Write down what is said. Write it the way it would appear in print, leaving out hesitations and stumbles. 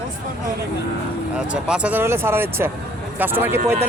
আচ্ছা, 5,000 হলে ছাড়ার ইচ্ছা। কাস্টমার কি 45?